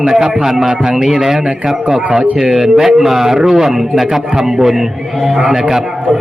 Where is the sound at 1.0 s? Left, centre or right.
Centre.